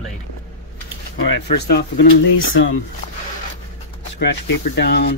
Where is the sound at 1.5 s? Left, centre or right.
Left.